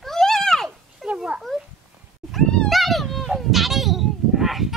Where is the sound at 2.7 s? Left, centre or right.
Centre.